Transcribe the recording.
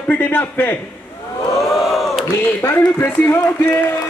Perder minha fé. E barulho pra esse round.